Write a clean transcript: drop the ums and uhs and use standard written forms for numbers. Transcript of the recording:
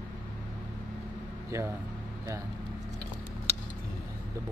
Yan, yan. Lubog.